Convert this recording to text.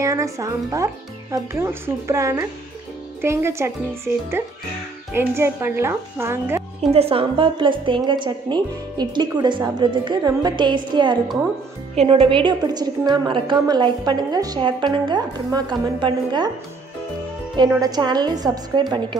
சாம்பார் அப்புறம் சூப்பரான தேங்காய் சட்னி சேர்த்து என்ஜாய் பண்ணலாம் வாங்க. இந்த சாம்பார் ப்ளஸ் தேங்காய் சட்னி இட்லி கூட சாப்பிட்றதுக்கு ரொம்ப டேஸ்டியாக இருக்கும். என்னோடய வீடியோ பிடிச்சிருக்குன்னா மறக்காமல் லைக் பண்ணுங்கள், ஷேர் பண்ணுங்கள், அப்புறமா கமெண்ட் பண்ணுங்கள். என்னோடய சேனலையும் சப்ஸ்கிரைப் பண்ணிக்கோங்க.